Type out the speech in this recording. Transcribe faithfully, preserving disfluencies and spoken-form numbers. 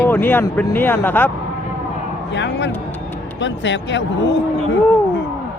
เนียนเป็นเนียนนะครับ ยังมัน ต้นแสบแก้วหู